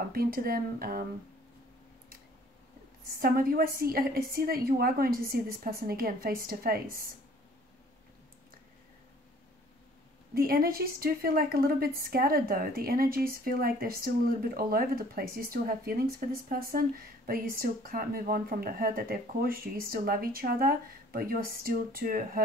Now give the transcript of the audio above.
Bump into them. Some of you, I see that you are going to see this person again face to face. The energies do feel like a little bit scattered though. The energies feel like they're still a little bit all over the place. You still have feelings for this person, but you still can't move on from the hurt that they've caused you. You still love each other, but you're still too hurt.